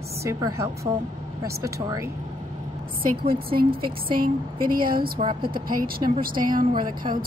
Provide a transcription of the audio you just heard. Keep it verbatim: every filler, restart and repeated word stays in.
Super helpful respiratory. Sequencing, fixing videos where I put the page numbers down where the codes